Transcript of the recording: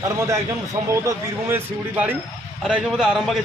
তার মধ্যে একজন সম্ভবত বীরভূমের সিউড়ি বাড়ি, আর একজন মধ্যে আরামবাগের।